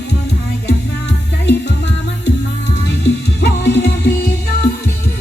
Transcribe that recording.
คนอายอยากมาใจบ่มามันหมายคอยระบีน้องนี้